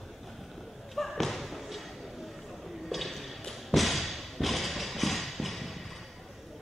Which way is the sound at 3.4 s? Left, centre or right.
Centre.